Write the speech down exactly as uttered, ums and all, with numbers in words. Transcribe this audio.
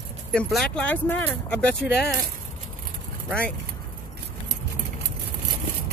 Than Black Lives Matter. I bet you that. Right?